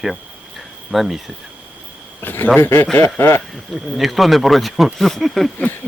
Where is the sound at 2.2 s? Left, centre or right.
Left.